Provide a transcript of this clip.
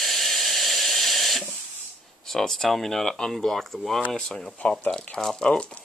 So it's telling me now to unblock the Y, so I'm going to pop that cap out.